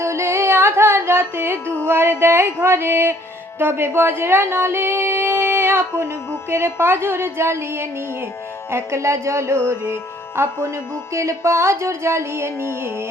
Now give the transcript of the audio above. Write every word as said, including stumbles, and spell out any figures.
দোলে আধার রাতে দুয়ার দেয় ঘরে, তবে বজরা নলে আপন বুকের পাঁজর জ্বালিয়ে নিয়ে একলা জলরে, আপন বুকের পাঁজর জ্বালিয়ে নিয়ে।